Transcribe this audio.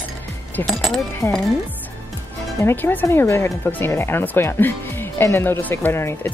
Different colored pens. And my camera's having a really hard time focusing today. I don't know what's going on. And then they'll just like right underneath. It's